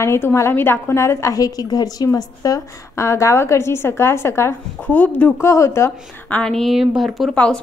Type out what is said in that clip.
आणि तुम्हाला मी दाखवणारच आहे की घरची मस्त गावाकडची सकाळ सकाळ खूप धुकं होतं आणि भरपूर पाऊस.